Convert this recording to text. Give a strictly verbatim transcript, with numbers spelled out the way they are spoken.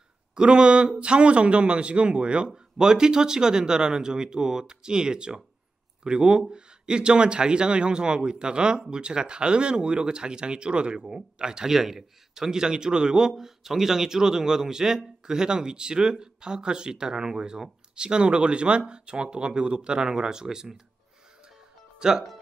그러면 상호 정전 방식은 뭐예요? 멀티터치가 된다라는 점이 또 특징이겠죠. 그리고 일정한 자기장을 형성하고 있다가 물체가 닿으면 오히려 그 자기장이 줄어들고, 아니 자기장이래. 전기장이 줄어들고 전기장이 줄어듦과 동시에 그 해당 위치를 파악할 수 있다라는 거에서 시간은 오래 걸리지만 정확도가 매우 높다라는 걸 알 수가 있습니다. 자.